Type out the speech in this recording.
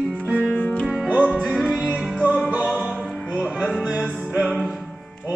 Og du gikk og var på hennes drøm.